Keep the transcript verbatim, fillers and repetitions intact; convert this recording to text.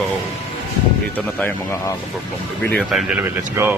Dito na tayo, mga kabrombrom. Bibili na tayo ng Jollibee. Let's go.